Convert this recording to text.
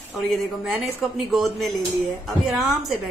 और ये देखो मैंने इसको अपनी गोद में ले ली है, अभी आराम से बैठ।